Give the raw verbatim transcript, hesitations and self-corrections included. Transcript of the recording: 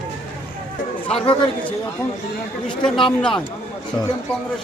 Survey করে গেছে, এখন লিস্টে নাম নাই, সিপিএম কংগ্রেস।